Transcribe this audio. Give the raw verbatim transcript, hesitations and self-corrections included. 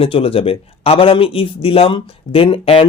চলে যাবে। আবার আমি ইফ দিলাম, দেন অ্যান্ড।